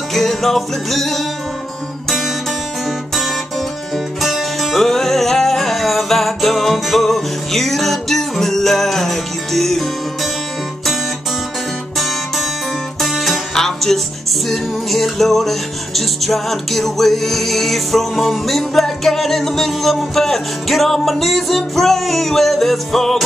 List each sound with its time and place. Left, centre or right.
0.1 s music: centre
4.2 s music: centre
13.0 s music: centre
13.6 s music: centre